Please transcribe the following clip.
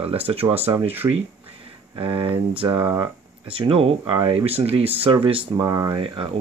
Lester Chuah 73, and as you know, I recently serviced my